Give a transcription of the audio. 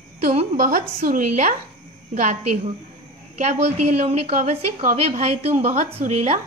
तुम बहुत सुरीला गाते हो। क्या बोलती है लोमड़ी कौवे से? कौवे भाई तुम बहुत सुरीला।